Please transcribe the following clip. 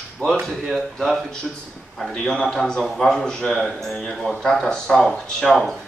Wollte er David schützen. A gdy Jonatan zauważył, że jego tata Saul chciał